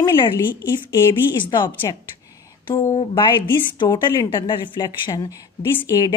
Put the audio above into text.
Similarly, if AB is the object, तो by this total internal reflection this A'